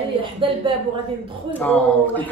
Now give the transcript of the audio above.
حدا الباب وغادي ندخل.